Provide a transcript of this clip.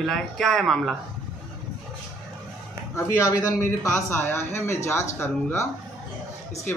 मिला है, क्या है मामला? अभी आवेदन मेरे पास आया है, मैं जांच करूंगा। इसके।